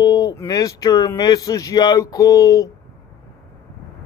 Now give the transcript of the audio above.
Mr. and Mrs. Yokel.